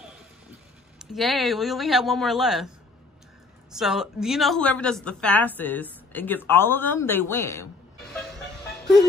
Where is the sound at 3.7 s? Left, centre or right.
Centre.